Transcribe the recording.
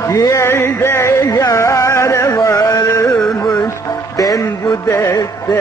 Yerde yare varmış, ben bu dertte.